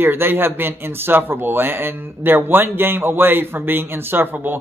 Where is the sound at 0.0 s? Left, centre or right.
Right.